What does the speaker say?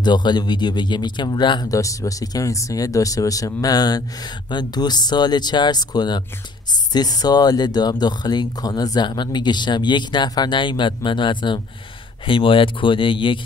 داخل ویدیو بگم، یکم رحم داشته باشه، یکم انسانیت داشته باشه. من 2 سال چرس کنم، 3 سال دارم داخل این کانال زحمت می‌کشم، یک نفر نیومد منو ازم حمایت کنه، یک.